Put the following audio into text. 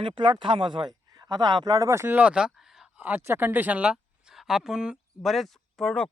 आणि प्लॉट थांबायचो आहे. आता हा प्लॉट बसलेला होता. आजच्या कंडिशनला आपण बरेच प्रोडक्ट.